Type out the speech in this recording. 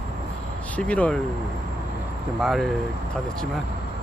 11월 말 다 됐지만.